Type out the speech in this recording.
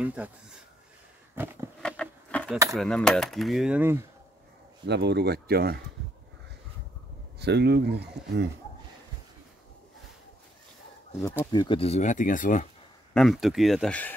Tehát ez egyszerűen nem lehet kibírni. Leborrogatja a szőlőg. Ez a papírkötöző, hát igen, szóval nem tökéletes.